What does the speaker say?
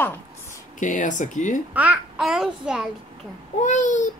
Quem é essa aqui? A Angélica. Oi.